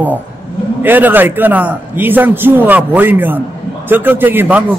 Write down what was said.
에러가 있거나 이상 징후가 보이면 적극적인 방법.